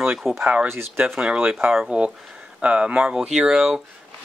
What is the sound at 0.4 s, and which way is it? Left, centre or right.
Speech, right.